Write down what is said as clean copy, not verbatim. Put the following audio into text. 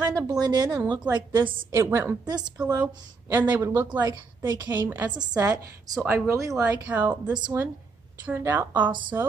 Kind of blend in and look like this. It went with this pillow, and they would look like they came as a set. So I really like how this one turned out also.